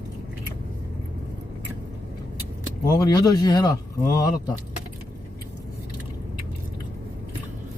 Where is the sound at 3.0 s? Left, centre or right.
Centre.